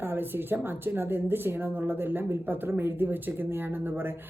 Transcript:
കാലശേഷം അച്ഛൻ അത് എന്ത് ചെയ്യണമെന്നുള്ളതെല്ലാം വിൽപത്രം എഴുതി വെച്ചേക്കുന്നതാണെന്ന് പറയും.